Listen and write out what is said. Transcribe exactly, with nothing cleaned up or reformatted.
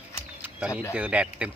ตอนนี้เจอแดดเต็ม